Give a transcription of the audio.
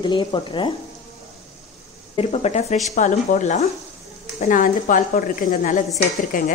இதுலேயே போட்டுறேன். விருப்பப்பட்ட ஃப்ரெஷ் பாலும் போடலாம். இப்போ நான் வந்து பால் பவுடர் இருக்குங்கிறதுனால அது சேர்த்துருக்கேங்க.